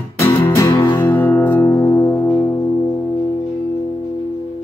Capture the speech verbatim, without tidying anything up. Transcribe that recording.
(no speech)